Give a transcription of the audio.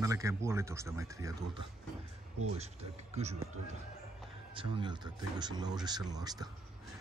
Melkein 1,5 metriä tuolta pois. Pitää kysyä tuolta Changilta, että eikö sillä olisi sellaista.